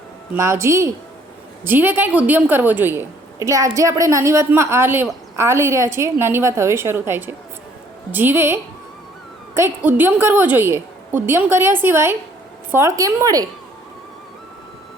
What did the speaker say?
માવજી, જીવે કંઈક ઉદ્યમ કરવો જોઈએ. એટલે આજે આપણે નાની વાતમાં આ લઈ રહ્યા છીએ. નાની વાત હવે શરૂ થાય છે. જીવે કંઈક ઉદ્યમ કરવો જોઈએ. ઉદ્યમ કર્યા સિવાય ફળ કેમ મળે?